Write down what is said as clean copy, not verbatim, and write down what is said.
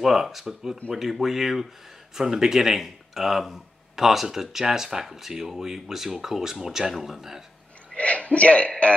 Works. But were you from the beginning part of the jazz faculty, or was your course more general than that? Yeah.